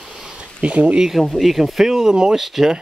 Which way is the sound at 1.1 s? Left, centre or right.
Centre.